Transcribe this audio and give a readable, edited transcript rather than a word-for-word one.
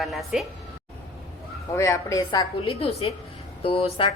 છે. હવે આપણે સાકું લીધું છે તો.